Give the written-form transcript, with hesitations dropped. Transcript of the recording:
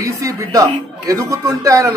BC బిడ్డ ఎదుగుతుంటే ఆయన.